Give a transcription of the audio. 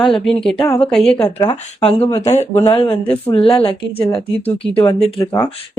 அப்படின்னு கேட்டா அவ கையை காட்டுறா. அங்க பார்த்தா குணால் வந்து ஃபுல்லா லக்கேஜ் எல்லாத்தையும் தூக்கிட்டு வந்துட்டு இருக்கான்.